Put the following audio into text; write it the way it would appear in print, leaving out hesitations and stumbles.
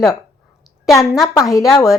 त्यांना पाहिल्यावर.